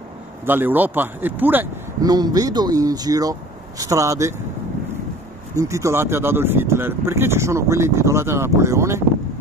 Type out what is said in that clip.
Dall'Europa. Eppure non vedo in giro strade intitolate ad Adolf Hitler. Perché ci sono quelle intitolate a Napoleone?